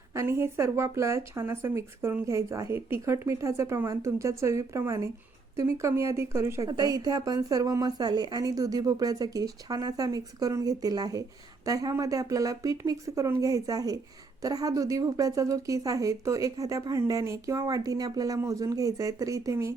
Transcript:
आणि हे सर्व आपल्याला छान असं मिक्स करून घ्यायचं आहे. तिखट मिठाचं प्रमाण तुमच्या चवीप्रमाणे तुम्ही कमी अधिक करू शकता. आता इथे आपण सर्व मसाले आणि दुधी भोपळ्याचा किस छान असा मिक्स करून घेतलेला आहे. तर ह्यामध्ये आपल्याला पीठ मिक्स करून घ्यायचं आहे. तर हा दुधी भोपळ्याचा जो किस आहे तो एखाद्या भांड्याने किंवा वाटीने आपल्याला मोजून घ्यायचा आहे. तर इथे मी